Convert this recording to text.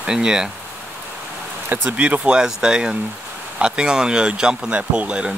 And yeah, it's a beautiful ass day, and I think I'm gonna go jump in that pool later.